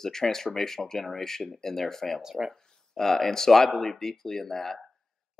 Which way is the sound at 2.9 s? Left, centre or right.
Centre.